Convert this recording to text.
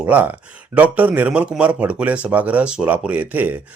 सोहळा डॉक्टर निर्मलकुमार फडकुले सभागृह, सोलापूर येथे.